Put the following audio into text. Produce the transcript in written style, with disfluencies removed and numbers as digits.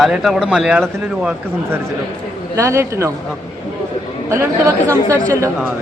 ലാലേട്ടൻ അവിടെ മലയാളത്തിലൊരു വാക്ക് സംസാരിച്ചല്ലോ. ലാലേട്ടനോ? മലയാളത്തിൽ വാക്ക് സംസാരിച്ചല്ലോ.